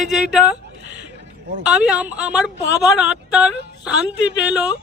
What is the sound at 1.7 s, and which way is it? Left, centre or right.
Speech, centre.